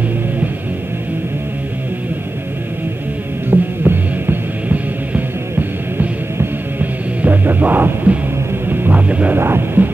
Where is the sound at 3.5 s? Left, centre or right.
Right.